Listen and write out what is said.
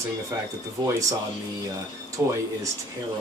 The fact that the voice on the toy is terrible.